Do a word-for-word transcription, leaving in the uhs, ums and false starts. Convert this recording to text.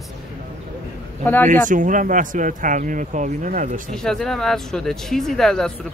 حالا اگر رئیس جمهور هم بحثی برای ترمیم کابینه نداشتن. پیش از این هم عرض شده چیزی در دستور.